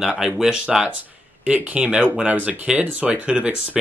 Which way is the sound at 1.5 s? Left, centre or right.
Right.